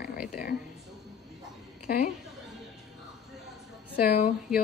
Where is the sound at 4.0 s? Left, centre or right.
Left.